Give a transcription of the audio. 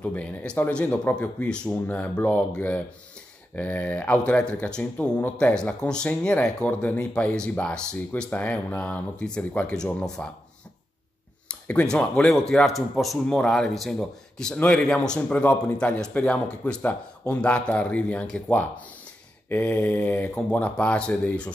Bene. E sto leggendo proprio qui su un blog Autoelettrica 101, Tesla consegne record nei Paesi Bassi. Questa è una notizia di qualche giorno fa. E quindi insomma volevo tirarci un po' sul morale dicendo chissà, noi arriviamo sempre dopo in Italia, speriamo che questa ondata arrivi anche qua, e con buona pace dei